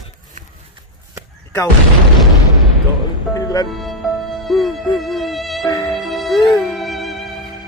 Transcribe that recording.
Ikaw. Ikaw ang dahilan.